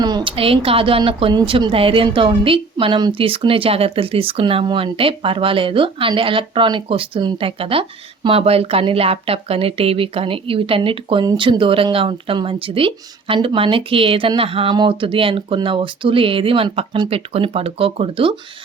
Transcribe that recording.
ఏం కాదు అన్న కొంచెం ధైర్యంతో ఉండి మనం తీసుకునే జాగ్రత్తలు తీసుకున్నాము అంటే పర్వాలేదు. అండ్ ఎలక్ట్రానిక్ వస్తువులు ఉంటాయి కదా, మొబైల్ కానీ, ల్యాప్టాప్ కానీ, టీవీ కానీ, వీటన్నిటి కొంచెం దూరంగా ఉండటం మంచిది. అండ్ మనకి ఏదన్నా హామ్ అవుతుంది అనుకున్న వస్తువులు ఏది మన పక్కన పెట్టుకొని పడుకోకూడదు.